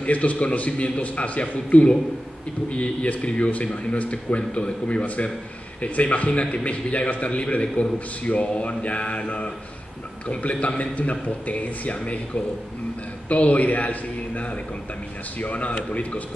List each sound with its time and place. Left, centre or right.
0.0 s a man's voice: left
10.2 s a man's voice: left
13.3 s a man's voice: left